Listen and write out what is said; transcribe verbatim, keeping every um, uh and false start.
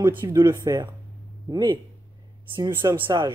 Motif de le faire. Mais, si nous sommes sages,